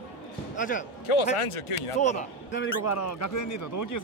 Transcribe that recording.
あ、じゃあ今日39になった。そうだ。ちなみにここ学年でいうと同級。